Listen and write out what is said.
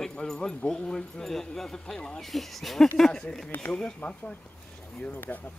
I run bottle right through there. That's a pile of ashes. I said to me, Joe, where's my flag? You're not getting a